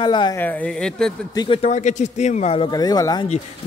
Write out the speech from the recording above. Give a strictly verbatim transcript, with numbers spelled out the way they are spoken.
La, este tico está igual que Chistín, lo que le dijo a la Angie.